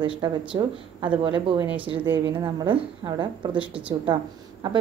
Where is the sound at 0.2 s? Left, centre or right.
Centre.